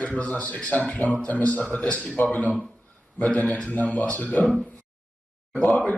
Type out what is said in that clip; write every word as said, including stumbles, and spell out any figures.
Körfezi'nden seksen kilometre mesafede eski Babilon medeniyetinden bahsediyorum. Babil.